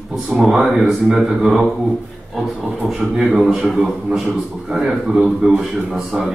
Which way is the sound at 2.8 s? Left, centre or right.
Centre.